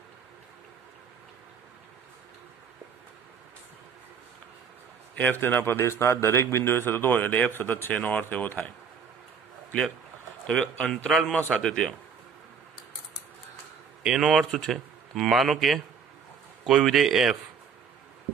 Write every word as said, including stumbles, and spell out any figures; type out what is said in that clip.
F તેના પ્રદેશના દરેક બિંદુએ સતત હોય એટલે એફ સતત છે એનો અર્થ એવો થાય. ક્લિયર? તો હવે અંતરાલમાં સાતત્ય એનો અર્થ શું છે? માનો કે કોઈ વિધેય એફ.